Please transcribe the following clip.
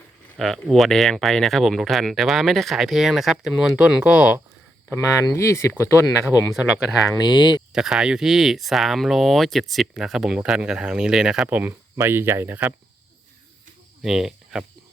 วัวแดงไปนะครับผมทุกท่าน แต่ว่าไม่ได้ขายแพงนะครับจำนวนต้นก็ประมาณ 20 กว่าต้นนะครับผมสำหรับกระถางนี้จะขายอยู่ที่ 370 นะครับผมทุกท่านกระถางนี้เลยนะครับ ผมใบใหญ่ๆนะครับ นี่ครับ